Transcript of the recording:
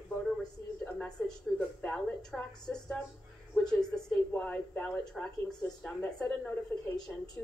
Voter received a message through the BallotTrax system, which is the statewide ballot tracking system, that sent a notification to